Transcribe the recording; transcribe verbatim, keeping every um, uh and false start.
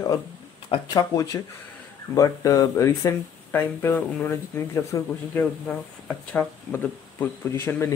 और अच्छा कोच है, but recent time पे उन्होंने जितनी क्लब्स का कोचिंग किया उतना अच्छा मतलब पोजीशन में।